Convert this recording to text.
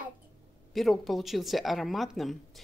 Пирог получился ароматным.